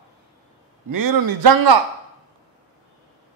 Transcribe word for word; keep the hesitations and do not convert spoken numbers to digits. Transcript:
మీరు నిజంగా.